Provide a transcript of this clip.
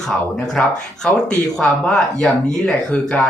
เขานะครับ เขาตีความว่าอย่างนี้แหละคือการ